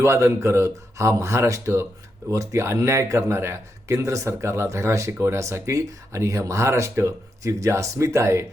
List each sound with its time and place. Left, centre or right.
0.0 s speech: right